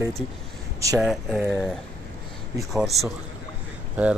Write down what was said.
C'è il corso per